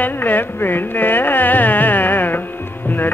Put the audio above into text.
बिन।